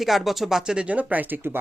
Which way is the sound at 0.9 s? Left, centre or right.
Right.